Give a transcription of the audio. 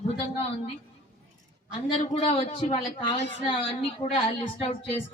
అద్భుతంగా ఉంది. అందరూ కూడా వచ్చి వాళ్ళకి కావాల్సిన అన్ని కూడా లిస్ట్ అవుట్ చేసుకు.